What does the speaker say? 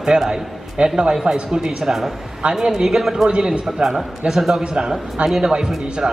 റിട്ടയറായി. ഏട്ടന്റെ wife high school ടീച്ചറാണ്. അനിയൻ ലീഗൽ മെട്രോളജിയിലെ ഇൻസ്പെക്ടറാണ്, ഗസറ്റ് ഓഫീസറാണ്. അനിയന്റെ വൈഫും ടീച്ചറാണ്.